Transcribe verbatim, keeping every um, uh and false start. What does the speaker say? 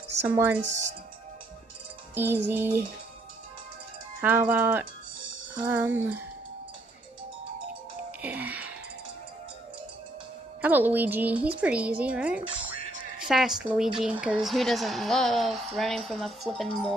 Someone's easy. How about, um, how about Luigi? He's pretty easy, right? Fast Luigi, because who doesn't love running from a flippin'